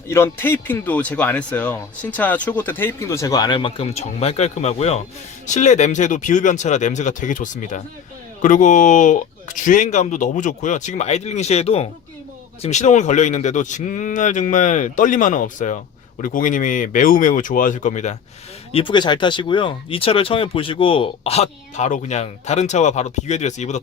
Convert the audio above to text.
이런 테이핑도 제거 안 했어요. 신차 출고 때 테이핑도 제거 안 할 만큼 정말 깔끔하고요. 실내 냄새도 비흡연차라 냄새가 되게 좋습니다. 그리고 주행감도 너무 좋고요. 지금 idling 시에도 지금 시동을 걸려 있는데도 정말 정말 떨림 하나 없어요. 우리 고객님이 매우 매우 좋아하실 겁니다. 이쁘게 잘 타시고요. 이 차를 처음에 보시고 바로 그냥 다른 차와 바로 비교해드렸어요. 이보다.